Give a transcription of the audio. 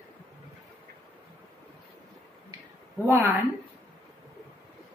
1.